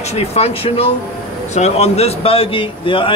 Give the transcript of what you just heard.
Actually functional. So on this bogie there are